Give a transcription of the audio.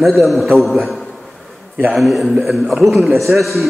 ندم وتوبة. يعني الركن الأساسي.